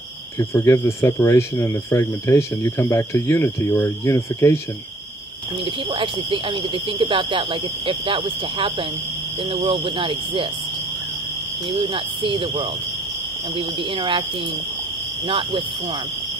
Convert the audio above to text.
If you forgive the separation and the fragmentation, you come back to unity or unification. I mean, do people actually think, I mean, do they think about that? Like, if that was to happen, then the world would not exist. I mean, we would not see the world, and we would be interacting not with form.